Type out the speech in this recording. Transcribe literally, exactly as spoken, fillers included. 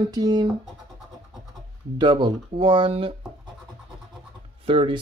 Double one thirty.